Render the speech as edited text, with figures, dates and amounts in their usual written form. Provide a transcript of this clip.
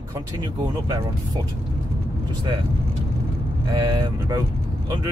Continue going up there on foot, just there. About 100